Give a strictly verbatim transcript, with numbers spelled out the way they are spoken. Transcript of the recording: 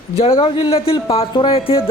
जळगाव जिल्ह्यातील पाचोरा येथे.